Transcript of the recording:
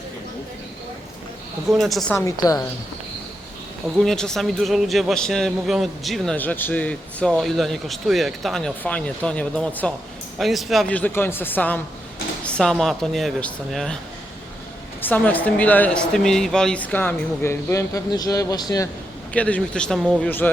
Ogólnie czasami dużo ludzie właśnie mówią dziwne rzeczy, co, ile nie kosztuje, jak tanio, fajnie, to nie wiadomo co. A nie sprawdzisz do końca sam, sama, to nie wiesz, co nie. Samo jak z tymi walizkami, mówię, byłem pewny, że właśnie kiedyś mi ktoś tam mówił, że